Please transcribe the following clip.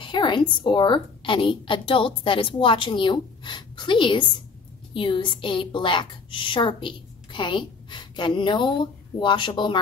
Parents or any adult that is watching you, please use a black Sharpie, okay? Again, no washable.